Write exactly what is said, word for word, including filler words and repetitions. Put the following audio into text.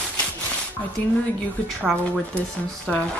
I think that you could travel with this and stuff.